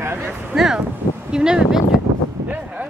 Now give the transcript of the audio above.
No, you've never been dressed. Yeah, I have.